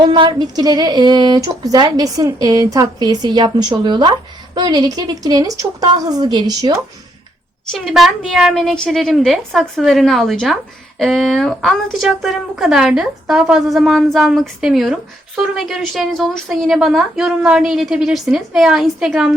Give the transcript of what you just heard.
Onlar bitkilere çok güzel besin takviyesi yapmış oluyorlar. Böylelikle bitkileriniz çok daha hızlı gelişiyor. Şimdi ben diğer menekşelerimi de saksılarını alacağım. Anlatacaklarım bu kadardı. Daha fazla zamanınızı almak istemiyorum. Soru ve görüşleriniz olursa yine bana yorumlarda iletebilirsiniz veya Instagram'da.